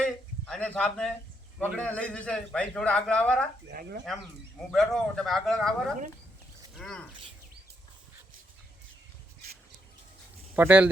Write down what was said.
અને સાપને પકડીને લઈ જશે. ભાઈ, થોડા આગળ આવવારા. એમ હું બેઠો, તમે આગળ આવવારા. પટેલ.